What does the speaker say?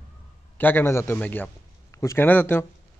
क्या कहना चाहते हो मैगी, आप कुछ कहना चाहते हो?